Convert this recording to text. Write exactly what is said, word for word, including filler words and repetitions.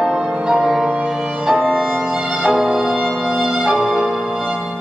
(no speech)